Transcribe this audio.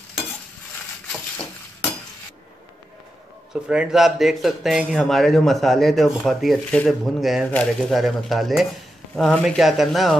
तो फ्रेंड्स, आप देख सकते हैं कि हमारे जो मसाले थे वो बहुत ही अच्छे से भुन गए हैं, सारे के सारे मसाले। हमें क्या करना है,